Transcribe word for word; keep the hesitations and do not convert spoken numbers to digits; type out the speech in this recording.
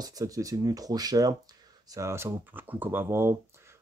C'est devenu trop cher, ça, ça vaut plus le coup comme avant.